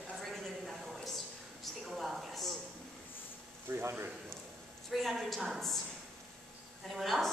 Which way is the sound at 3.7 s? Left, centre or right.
Right.